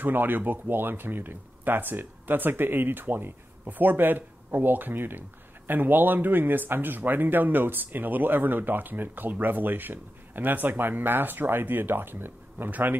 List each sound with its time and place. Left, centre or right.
0.0 s speech: right